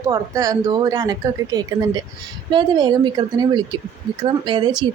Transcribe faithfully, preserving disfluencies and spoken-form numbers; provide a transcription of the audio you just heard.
പുറത്ത് എന്തോ ഒരു അനക്കമൊക്കെ കേൾക്കുന്നുണ്ട്. വേദ വേഗം വിക്രത്തിനെ വിളിക്കും. വിക്രം വേദയെ ചീത്ത.